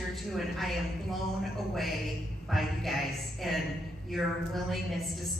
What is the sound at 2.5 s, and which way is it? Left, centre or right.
A woman's voice, centre.